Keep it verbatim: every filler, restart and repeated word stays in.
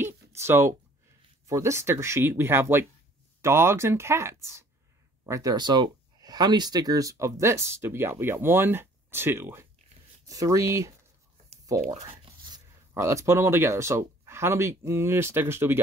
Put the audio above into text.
So for this sticker sheet, we have like dogs and cats right there. So how many stickers of this do we got? We got one, two, three, four. All right, let's put them all together. So how many stickers do we got?